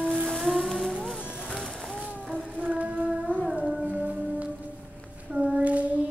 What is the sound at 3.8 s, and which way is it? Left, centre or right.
Music, right.